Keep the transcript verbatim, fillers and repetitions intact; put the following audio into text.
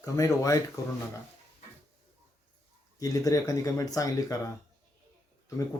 Comment वाईट करू नका. केली तर एखादी कमेंट चांगली करा. तुम्ही कुठं.